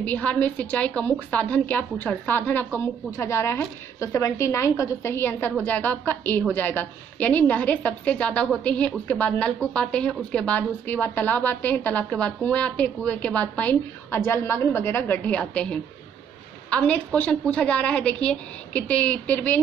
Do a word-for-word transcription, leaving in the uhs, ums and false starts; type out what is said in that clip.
बिहार में सिंचाई का मुख्य साधन क्या पूछा, साधन आपका मुख्य पूछा जा रहा है, तो उन्यासी का जो सही आंसर हो जाएगा आपका ए हो जाएगा, यानी नहरें सबसे ज़्यादा होती हैं, उसके बाद नलकूप आते हैं, उसके बाद उसके बाद तालाब आते हैं, तालाब के बाद कुएं आते हैं, कुएं के बाद पाइन और जलमग्न वगैरह गड्ढे आते हैं। अब नेक्स्ट क्वेश्चन पूछा जा रहा है, देखिए कि त्रिवेणी।